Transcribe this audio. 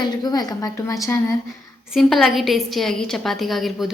ಎಲ್ರಿಗೂ welcome back to my channel. ಸಿಂಪಲ್ಲಾಗಿ ಟೇಸ್ಟಿಯಾಗಿ ಚಪಾತಿಗಾಗಿರ್ಬೋದು.